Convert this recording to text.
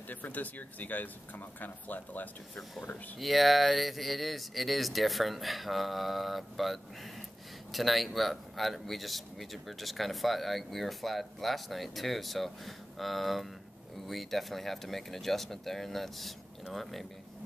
Different this year because you guys have come out kind of flat the last 2 third quarters? Yeah, it is different, but tonight, well, we're just kind of flat. We were flat last night too, so we definitely have to make an adjustment there, and that's, you know what, maybe.